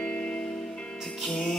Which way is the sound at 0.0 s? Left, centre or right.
Left.